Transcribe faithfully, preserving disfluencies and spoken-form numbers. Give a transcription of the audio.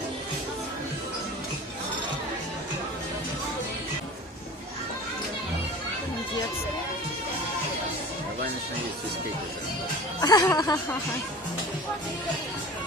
Детская. Давай начнем есть чизкейк уже.